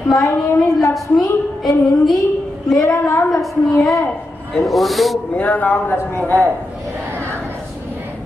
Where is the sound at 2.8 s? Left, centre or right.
Left.